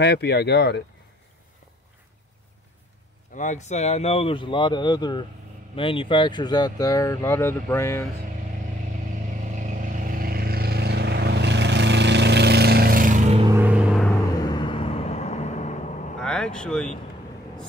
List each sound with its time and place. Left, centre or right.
0.0 s speech: left
3.3 s speech: left; by 8.1 s centre
9.6 s vehicle: right
13.5 s vehicle: centre
14.4 s vehicle: centre
16.2 s vehicle: centre